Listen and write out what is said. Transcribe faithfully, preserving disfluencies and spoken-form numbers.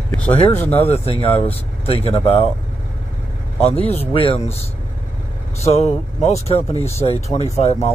So here's another thing I was thinking about. On these winds, so most companies say twenty-five mile.